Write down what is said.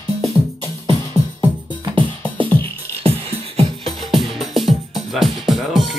Tiene va separado.